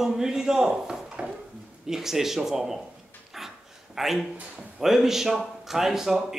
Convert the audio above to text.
Mühlidorf. Ich sehe es schon vor mir. Ein römischer Kaiser.